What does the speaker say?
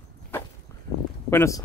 Buenas.